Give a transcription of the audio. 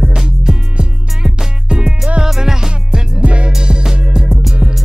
Love and happiness.